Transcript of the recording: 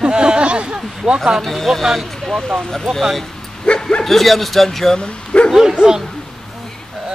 Walk on. Walk on. Walk on. Walk on. Does he understand German? Walk on.